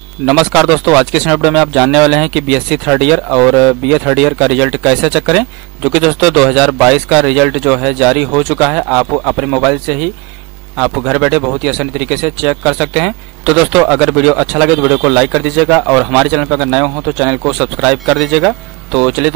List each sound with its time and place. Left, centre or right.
0.3 s speech: centre